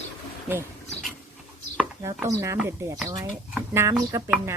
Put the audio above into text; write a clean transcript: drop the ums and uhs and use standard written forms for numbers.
นี่ เราต้มน้ำเดือดๆเอาไว้ น้ำนี่ก็เป็นน้ำ